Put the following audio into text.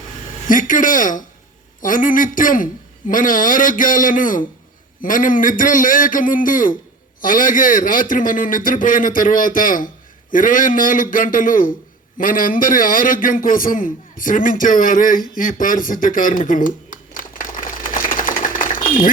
ఇక్కడ అనునిత్యం మన ఆరోగ్యాలను మనం నిద్ర లేకముందు, అలాగే రాత్రి మనం నిద్రపోయిన తర్వాత 24 గంటలు మన అందరి ఆరోగ్యం కోసం శ్రమించేవారే ఈ పారిశుద్ధ్య కార్మికులు.